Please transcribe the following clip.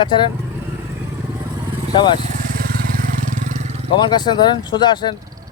ছাড়েন, সাবাস। কমান কাজটা ধরেন, সোজা আসেন।